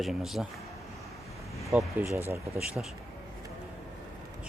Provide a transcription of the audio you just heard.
Ağacımızı toplayacağız arkadaşlar.